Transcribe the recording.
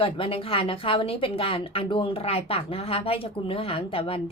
กิดวันอังคารนะคะ วันนี้เป็นการอ่านดวงรายปักษ์นะคะไพ่จะคุมเนื้อหาตั้งแต่วัน